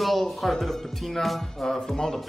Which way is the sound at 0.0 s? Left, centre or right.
Centre.